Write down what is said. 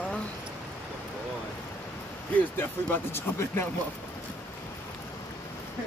Good boy. He is definitely about to jump in that motherfucker.